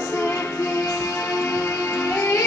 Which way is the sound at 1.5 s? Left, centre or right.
Left.